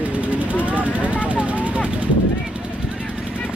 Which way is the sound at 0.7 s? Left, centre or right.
Right.